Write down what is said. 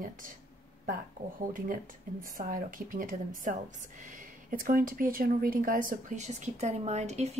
It back or holding it inside or keeping it to themselves. It's going to be a general reading, guys, so please just keep that in mind. If